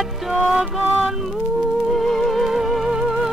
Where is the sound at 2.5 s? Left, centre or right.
Centre.